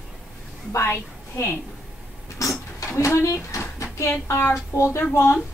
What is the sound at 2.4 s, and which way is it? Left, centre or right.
Speech, left.